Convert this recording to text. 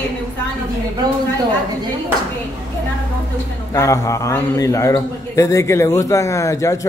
Me gustaban los Y me preguntó, que tiene mucho. Que raro que vos te gusten los gatos. Ajá, milagro. Desde que le gustan a Yacho.